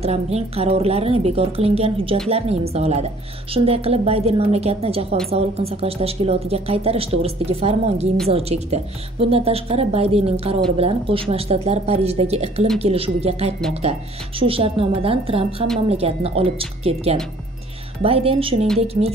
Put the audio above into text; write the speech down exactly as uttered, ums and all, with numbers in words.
Trampning qarorlarini bekor qilingan hujjatlarni imzoladi. Shunday qilib, Bayden mamlakatni Jahon sog'liqni saqlash tashkilotiga qaytarish to'g'risidagi farmonga imzo chekdi. Bundan tashqari, Baydenning qarori bilan Qo'shma Shtatlar Parijdagi iqlim kelishuviga qaytmoqda. Shu shartnomadan Tramp ham mamlakatni olib chiqib ketgan. Bayden shuningdek.